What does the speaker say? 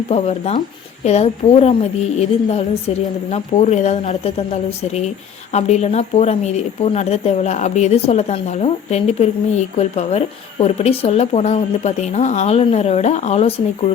Power தான். ஏதாவது போர் அமைதி எது இருந்தாலும் சரி, வந்து எப்படின்னா போர் ஏதாவது நடத்த தந்தாலும் சரி, அப்படி இல்லைன்னா போர் அமைதி, போர் நடத்த தேவையில்ல, அப்படி எது சொல்ல தந்தாலும் ரெண்டு பேருக்குமே ஈக்குவல் பவர். ஒருபடி சொல்ல போனால் வந்து பார்த்திங்கன்னா ஆளுநரோட ஆலோசனை குழு.